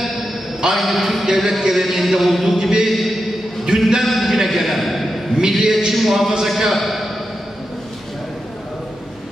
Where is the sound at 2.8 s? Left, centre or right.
Centre.